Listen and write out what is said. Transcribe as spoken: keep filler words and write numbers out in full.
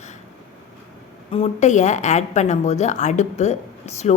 முட்டையை ஆட் பண்ணும்போது அடுப்பு ஸ்லோ.